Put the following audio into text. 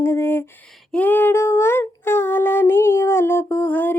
ఏడు వర్ణాల నీ వలపు హరి.